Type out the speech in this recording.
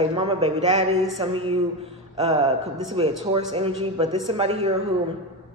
Mama, baby daddy. Some of you, this will be a Taurus energy, but there's somebody here who